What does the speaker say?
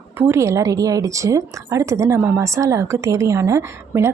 பூரி எல்லாம் ரெடி ஆயிடுச்சு. அடுத்தது நம்ம மசாலாவுக்கு தேவையான மிளகாய்.